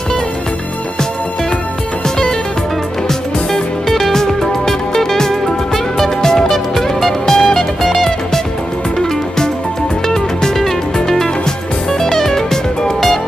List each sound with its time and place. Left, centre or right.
4.1 s music: centre
11.9 s music: centre